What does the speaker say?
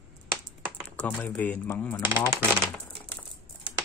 Có mấy viên bắn mà nó móp luôn.